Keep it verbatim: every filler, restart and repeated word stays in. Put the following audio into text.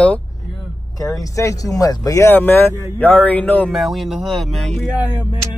Yeah. Can't really say too much, but yeah, man. Yeah, y'all already know, man. We in the hood, man. Yeah, we out here, man.